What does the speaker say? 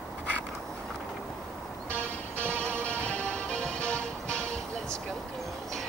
Let's go, girls.